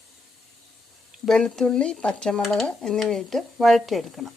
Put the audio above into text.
വെളുത്തുള്ളി, പച്ചമുളക് എന്നിവയിട്ട് വഴറ്റിയെടുക്കണം.